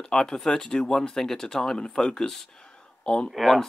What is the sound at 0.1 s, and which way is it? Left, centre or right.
Speech, centre.